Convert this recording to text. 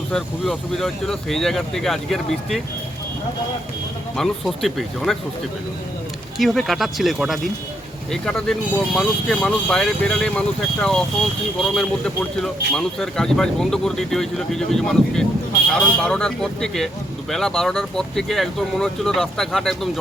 মানুষের খুবই অসুবিধা হচ্ছিল, সেই জায়গার থেকে আজকের বৃষ্টি মানুষ স্বস্তি পেয়েছে, অনেক স্বস্তি পেল। কিভাবে কাটাচ্ছিলে কটা দিন? এই কটা দিন মানুষ বাইরে বেরালে মানুষ একটা অসহনশীল গরমের মধ্যে পড়ছিল, মানুষের কাজবাজ বন্ধ করে দিতে হয়েছিল কিছু কিছু মানুষকে। কারণ 12টার পর থেকে, বেলা 12টার পর থেকে একদম মনে হচ্ছিল রাস্তাঘাট একদম।